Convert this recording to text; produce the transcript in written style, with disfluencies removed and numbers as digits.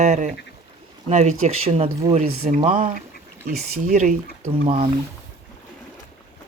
Навіть якщо на дворі зима і сірий туман.